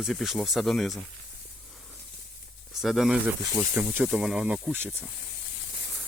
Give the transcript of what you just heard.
Пішло все донизу. Все донизу пішло з тим учетом, воно кущиться.